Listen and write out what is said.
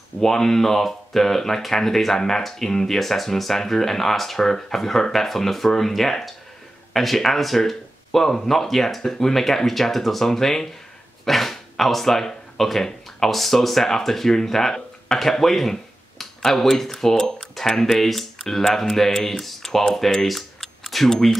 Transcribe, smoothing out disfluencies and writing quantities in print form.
One of the candidates I met in the assessment center and asked her, have you heard back from the firm yet? And she answered, well, not yet. We might get rejected or something. I was like, okay. I was so sad after hearing that. I kept waiting. I waited for 10 days, 11 days, 12 days, 2 weeks.